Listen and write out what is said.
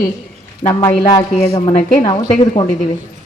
ನಮ್ಮ ಇಲಾಖೆಯ ಗಮನಕ್ಕೆ ನಾವು ತೆಗೆದುಕೊಂಡಿದ್ದೀವಿ.